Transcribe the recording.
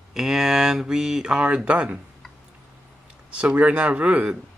And we are done. So we are now rooted.